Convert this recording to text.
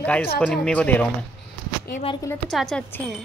Guys इसको निम्मी को दे रहा हूँ मैं। एक बार के लिए तो चाचा अच्छे हैं।